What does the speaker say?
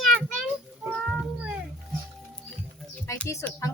ในที่สุดทั้ง